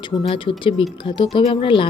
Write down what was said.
ছৌ নাচ হচ্ছে বিখ্যাত। তবে আমরা।